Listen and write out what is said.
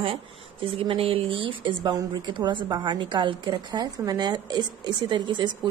है। जैसे कि मैंने ये लीफ इस बाउंड्री के थोड़ा सा बाहर निकाल के रखा है, फिर मैंने इसी तरीके से इस पूरी।